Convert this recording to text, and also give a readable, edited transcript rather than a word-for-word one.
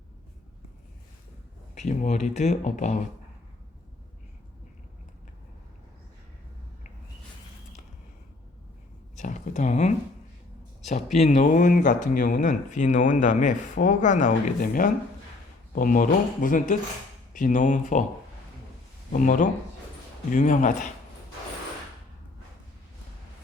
Be worried about. 자, 그 다음. 자, be known 같은 경우는 be known 다음에 for가 나오게 되면 뭐뭐로 무슨 뜻? Be known for. 뭐뭐로 유명하다.